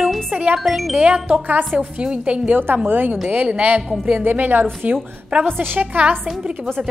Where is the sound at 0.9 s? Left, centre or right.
Right.